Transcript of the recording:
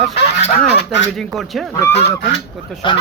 হ্যাঁ, তা মিটিং করছে, দেখতেই পাচ্ছেন কত সুন্দর।